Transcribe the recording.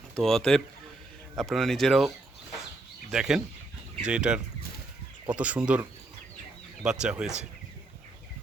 তো অতএব আপনারা নিজেরাও দেখেন যে এটার কত সুন্দর বাচ্চা হয়েছে।